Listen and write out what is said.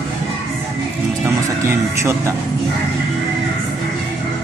Estamos aquí en Chota.